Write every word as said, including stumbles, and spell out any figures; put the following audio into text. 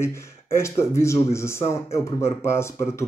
Esta visualização é o primeiro passo para tornar